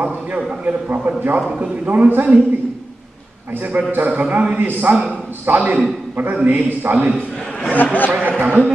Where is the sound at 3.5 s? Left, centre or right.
Right.